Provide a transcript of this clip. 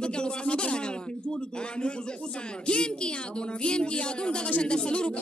پکې نو څه خبره نه وه. ګیم کې یادوم، ګیم کې یادوم، دغه شان د څلورو.